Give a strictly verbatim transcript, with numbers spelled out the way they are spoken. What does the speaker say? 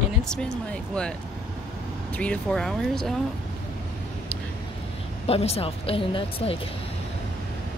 And it's been like, what, three to four hours out by myself, and that's like.